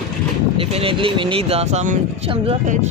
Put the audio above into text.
Definitely we need some jackets.